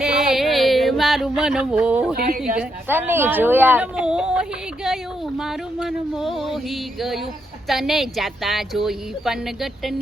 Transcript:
મારું મન મોહી ગયું. તને જોયા. મારું મન મોહી ગયું, મારું મન મોહી ગયું, તને જાતા જોઈ પનગટની.